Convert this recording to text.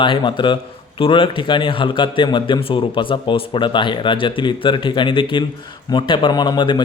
आहे. मात्र तुरळक ठिकाणी हलका ते मध्यम स्वरूपाचा पाऊस पडत आहे. राज्यातील इतर ठिकाणी देखील मोठ्या प्रमाणामध्ये.